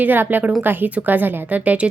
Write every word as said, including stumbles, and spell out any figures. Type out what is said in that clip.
जर आपल्याकडून काही चुका झाल्या तर त्याचे.